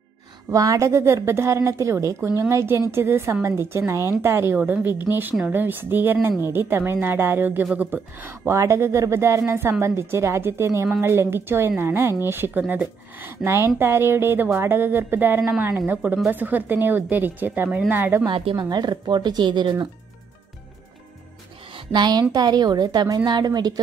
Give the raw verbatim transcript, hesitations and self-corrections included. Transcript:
വാടക ഗർഭധാരണത്തിലൂടെ കുഞ്ഞുങ്ങൾ ജനിച്ചത് സംബന്ധിച്ച് നയൻതാരയോടും വിഘ്നേഷിനോടും വിശദീകരണം നേടി തമിഴ്നാട് ആരോഗ്യവകുപ്പ്. വാടക ഗർഭധാരണം സംബന്ധിച്ച് രാജ്യത്തെ നിയമങ്ങൾ ലംഘിച്ചോയെന്നാണ് അന്വേഷിക്കുന്നത്. നയൻതാരയുടേത് വാടക ഗർഭധാരണമാണെന്ന് കുടുംബസുഹൃത്തിനെ ഉദ്ധരിച്ച് തമിഴ്നാട് മാധ്യമങ്ങൾ റിപ്പോർട്ട് ചെയ്തിരുന്നു. നയൻതാരയോട് തമിഴ്നാട് മെഡിക്കൽ.